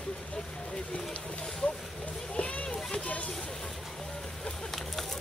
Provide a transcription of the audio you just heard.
Ready, go!